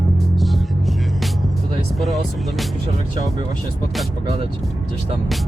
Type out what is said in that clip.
Tutaj sporo osób do mnie pisze, że chciałoby właśnie spotkać, pogadać gdzieś tam.